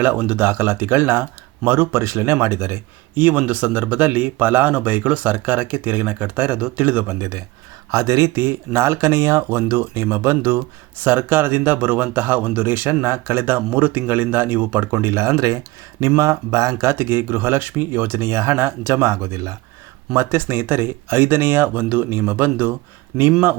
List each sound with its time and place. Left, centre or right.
0.0 s speech: right
7.2 s speech: right
15.0 s speech: right
15.4 s speech: right
16.0 s speech: right
20.1 s speech: right
23.1 s speech: centre